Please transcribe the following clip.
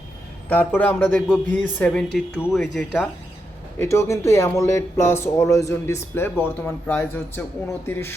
তারপরে আমরা দেখব V72, এই যেটা, এটাও কিন্তু AMOLED plus always on display। বর্তমান প্রাইস হচ্ছে 2900।